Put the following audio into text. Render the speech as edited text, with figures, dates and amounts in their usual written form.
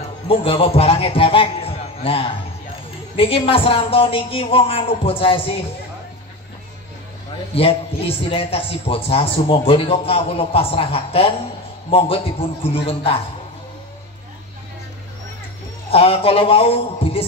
Mung gawa barange dewek. Nah, niki Mas Ranto niki wong anu bocah sih. Ya istilah taksi bocah, sumangga niku kawula pasrahaken, monggo dipun guluwentah. Kalau wau bilih.